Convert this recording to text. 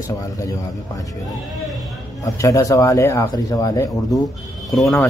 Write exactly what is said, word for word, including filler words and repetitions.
सवाल का जवाब है पाँचवें का। अब छठा सवाल है, आखिरी सवाल है, उर्दू कोरोना।